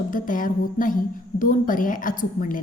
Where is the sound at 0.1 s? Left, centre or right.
Left.